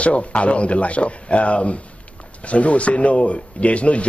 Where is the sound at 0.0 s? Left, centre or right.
Left.